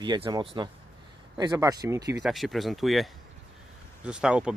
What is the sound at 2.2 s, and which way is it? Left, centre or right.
Speech, centre.